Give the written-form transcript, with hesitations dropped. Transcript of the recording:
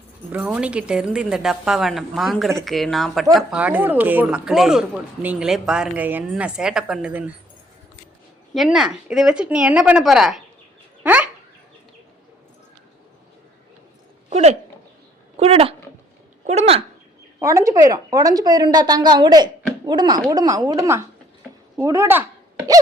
Brownie கிட்ட இருந்து இந்த டப்பாவை வாங்குறதுக்கு நான் பட்ட பாடு இருக்கே மக்களே, நீங்களே பாருங்க என்ன சேட்டை பண்ணுதுன்னு. என்ன இதை வச்சுட்டு நீ என்ன பண்ண போற? ஆ, குடு குடுடா, குடுமா, உடஞ்சி போயிடும், உடஞ்சி போயிருண்டா தங்கம். விடு, விடுமா, விடுமா, விடுமா, விடுடா. ஏய்.